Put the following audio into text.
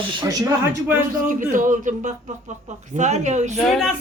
Şey yok mu? Hacı bu evde Buz gibi oldu. doldum bak bak bak bak. Sar yağışı. Suyla.